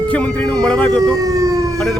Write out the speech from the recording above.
મુખ્યમંત્રીને હું મળવા ગયો હતો અને.